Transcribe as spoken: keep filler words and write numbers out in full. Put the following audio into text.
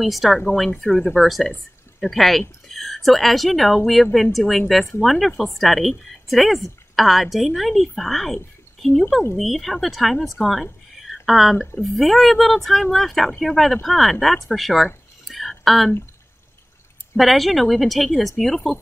We start going through the verses, okay? So as you know, we have been doing this wonderful study. Today is uh, day ninety-five. Can you believe how the time has gone? Um, very little time left out here by the pond, that's for sure. Um, but as you know, we've been taking this beautiful